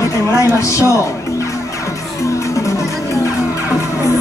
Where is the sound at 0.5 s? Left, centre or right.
Left.